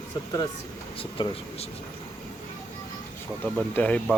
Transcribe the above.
70-80. 70-80 हजार. सो आता बनते आहे.